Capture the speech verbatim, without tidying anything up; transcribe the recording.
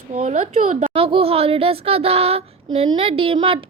చూద్దాం. నాకు హాలిడేస్ కదా, నిన్నే డీమార్ట్.